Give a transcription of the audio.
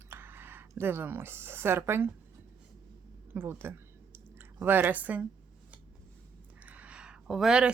Дивимось. Серпень буде. Вересень.